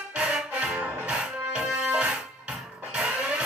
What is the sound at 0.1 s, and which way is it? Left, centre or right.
Music, centre.